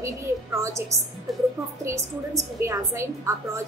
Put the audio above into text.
BBA projects. A group of 3 students will be assigned a project.